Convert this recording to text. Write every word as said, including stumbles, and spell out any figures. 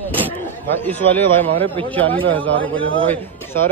भाई इस वाले भाई मांग रहे पचानवे हजार रुपये। देखो भाई सारे।